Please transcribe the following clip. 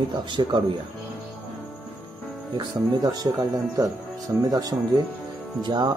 अक्ष काढूया. एक सममित अक्ष काढल्यानंतर, सममित अक्ष म्हणजे ज्या